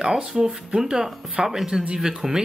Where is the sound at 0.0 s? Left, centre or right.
Centre.